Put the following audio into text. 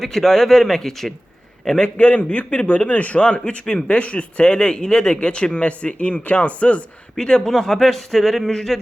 Kiraya vermek için. Emeklilerin büyük bir bölümünün şu an 3500 TL ile de geçinmesi imkansız. Bir de bunu haber siteleri müjde.